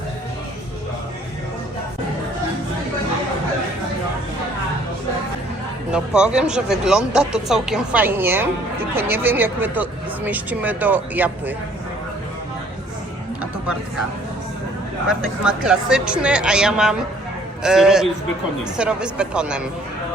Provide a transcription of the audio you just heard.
No powiem, że wygląda to całkiem fajnie, tylko nie wiem, jak my to zmieścimy do japy. A to Bartka. Bartek ma klasyczny, a ja mam Serowy z bekonem. Serowy z bekonem.